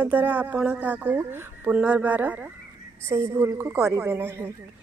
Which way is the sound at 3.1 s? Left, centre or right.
Right.